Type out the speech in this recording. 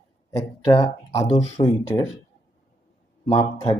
একটা আদর্শ ইটের মাপ থাকবে।